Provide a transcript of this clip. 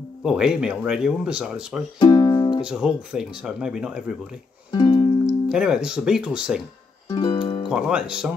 Well, hear me on Radio Humberside, I suppose. It's a Hull thing, so maybe not everybody. Anyway, this is a Beatles thing. Quite like this song.